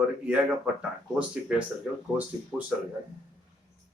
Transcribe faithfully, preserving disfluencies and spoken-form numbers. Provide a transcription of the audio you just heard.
வரைக்கும் ஏகப்பட்ட கோஷ்டி பேசல்கள், கோஷ்டி பூசல்கள்.